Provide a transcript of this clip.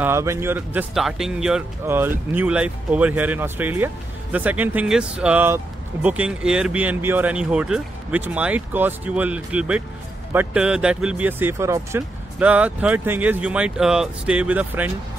when you're just starting your new life over here in Australia. The second thing is booking Airbnb or any hotel, which might cost you a little bit, but that will be a safer option. The third thing is you might stay with a friend.